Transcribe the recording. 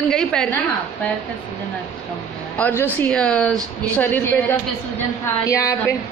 गई पैर की? ना, पैर का सूजन आज कम हुआ है। और जो शरीर पे था? सूजन था। यहाँ पे।